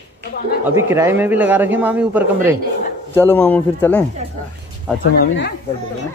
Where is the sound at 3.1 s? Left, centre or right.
Centre.